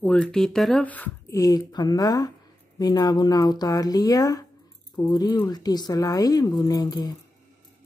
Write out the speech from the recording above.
उल्टी तरफ एक फंदा बिना बुना उतार लिया, पूरी उल्टी सिलाई बुनेंगे।